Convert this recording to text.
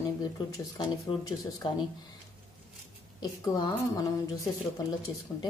Beetroot juice కానీ, fruit juices కానీ ఎక్కువ మనం జ్యూసెస్ రూపంలో చేసుకుంటే.